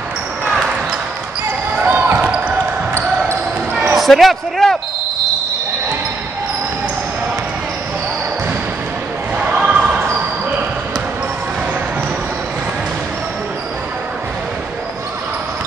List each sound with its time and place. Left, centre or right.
1.8 s basketball bounce: right
3.9 s speech: centre
9.4 s basketball bounce: centre